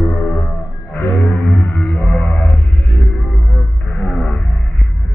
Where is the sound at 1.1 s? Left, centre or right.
Left.